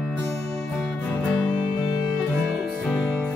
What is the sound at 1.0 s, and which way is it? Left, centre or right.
Music, centre.